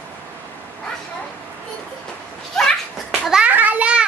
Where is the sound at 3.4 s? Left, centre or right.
Right.